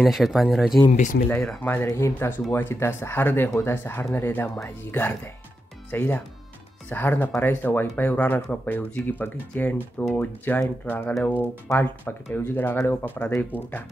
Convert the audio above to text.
الشیطان الرجیم، بسم الله الرحمن الرحیم. تاسو به وایئ چې دا سحر دی، خو دا سحر نه دی، دا مازیګر دی. صحیح ده. سحر نه پرایسته وای فای ورانه شوه، په یو ځای کې پکې جاینټ راغلی و، فالټ پکې په یو ځای کې راغلی و، په پردۍ کوټه.